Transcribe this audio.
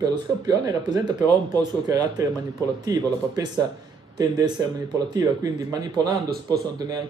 Per lo Scorpione rappresenta però un po' il suo carattere manipolativo. La papessa tende a essere manipolativa, quindi manipolando si possono ottenere